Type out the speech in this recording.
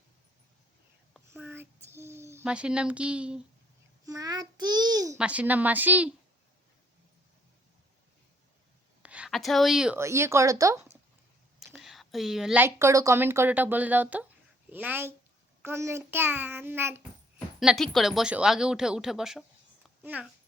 মাটি। মাসির নাম কি? মাটি। মাসির নাম মাসি। আচ্ছা, ওই ইয়ে করো তো, ওই লাইক করো, কমেন্ট করো, ওটা বলে দাও তো। নাই কমেন্ট আমার। না, ঠিক করে বসো আগে, উঠে উঠে বসো। না।